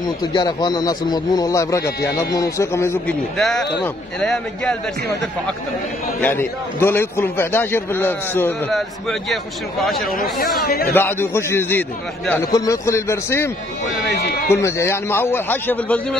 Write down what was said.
من تجار اخواننا الناس المضمون والله برقط، يعني اضمن وثيقة ما يزق جنيه. ده تمام. الأيام الجاية البرسيم هترفع أكثر. يعني دول يدخلوا في 11 في السوق. الأسبوع الجاي يخش في 10 ونص، بعده يخش يزيد. يعني كل ما يدخل البرسيم كل ما يزيد، كل ما يزيد. يعني مع أول حشه في البرسيم.